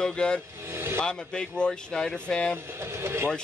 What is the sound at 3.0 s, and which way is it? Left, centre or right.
Speech, right.